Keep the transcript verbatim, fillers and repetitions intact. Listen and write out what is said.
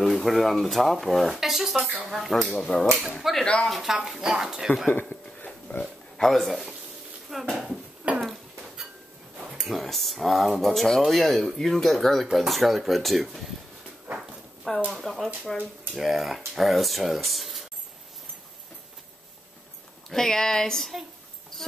Do we put it on the top or? It's just left over. Or is it left over? Okay. Put it on the top if you want to. But, but how is it? Mm. Nice. Uh, I'm about to try. Oh yeah, you didn't get garlic bread. There's garlic bread too. I want garlic bread. Yeah. All right, let's try this. Hey guys. Hey.